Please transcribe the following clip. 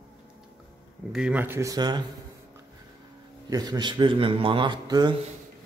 Qiyməti isə 71 min manatdır.